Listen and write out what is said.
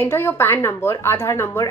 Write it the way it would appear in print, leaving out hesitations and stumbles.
Enter your PAN number, Aadhaar number